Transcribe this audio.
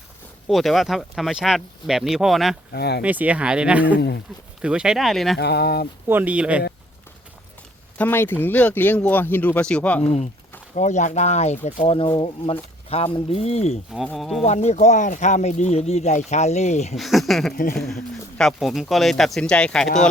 โอ้แต่ว่าธรรมชาติแบบนี้พ่อนะ ไม่เสียหายเลยนะ ถือว่าใช้ได้เลยนะ ครับ อ้วนดีเลยทำไมถึงเลือกเลี้ยงวัวฮินดูบราซิลพ่อ ก็อยากได้ แต่ก่อนมันคามันดี อ๋อ ทุกวันนี้ก็ราคาไม่ดีดีใจชาเล่ ครับผมก็เลยตัดสินใจขายตัว